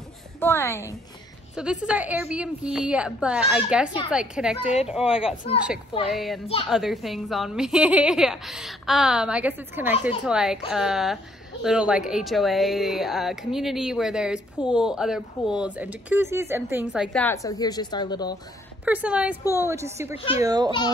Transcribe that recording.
Boing. So this is our Airbnb, but I guess it's like connected. Oh, I got some Chick-fil-A and other things on me. I guess it's connected to like a little like HOA community where there's pool, other pools and jacuzzis and things like that. So here's just our little personalized pool, which is super cute.